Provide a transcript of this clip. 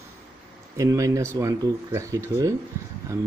N minus ওৱানটোক ৰাখি থৈ আমি।